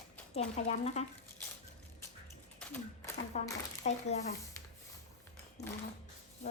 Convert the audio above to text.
แกงขยำนะคะ ขั้นตอนก็ใส่เกลือค่ะ นี่นะคะ